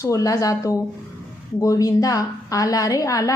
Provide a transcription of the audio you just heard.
सोडला जातो. गोविंदा आला रे आला.